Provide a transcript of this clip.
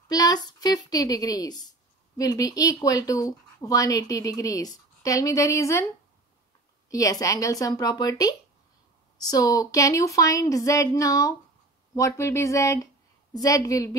Plus 50 degrees will be equal to 180 degrees. Tell me the reason. Yes, angle sum property. So can you find Z now? What will be Z? Z will be